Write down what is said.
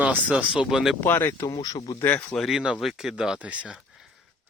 Нас це особо не парить, тому що буде флоріна викидатися.